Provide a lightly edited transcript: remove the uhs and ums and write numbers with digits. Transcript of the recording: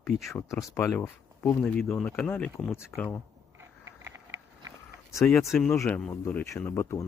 Піч от розпалював. Повне відео на каналі, кому цікаво. Це я цим ножем, от, до речі, на батон.